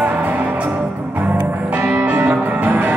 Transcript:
Like a man.